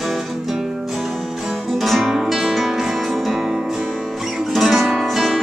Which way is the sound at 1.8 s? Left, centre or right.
Centre.